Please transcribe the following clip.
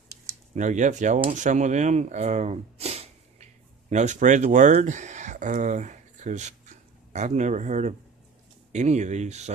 You know, yeah, if y'all want some of them, you know, spread the word, because I've never heard of any of these.